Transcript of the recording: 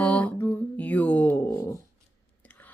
요.